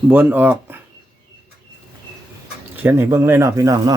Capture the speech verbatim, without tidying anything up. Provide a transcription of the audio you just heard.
บนออก เขียนให้เบิ่งเลยเนาะพี่น้องเนาะ